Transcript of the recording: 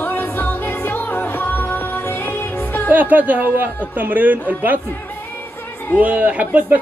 وهكذا هو التمرين البطن. وحبيت بس.